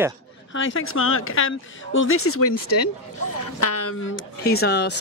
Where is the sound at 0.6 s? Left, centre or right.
Left.